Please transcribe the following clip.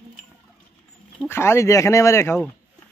तुम खाली देखने वाले खाओ।